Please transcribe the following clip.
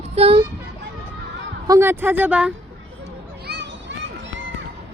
없어? 형아 찾아봐.